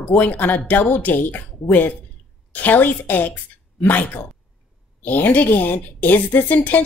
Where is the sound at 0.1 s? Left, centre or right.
Left.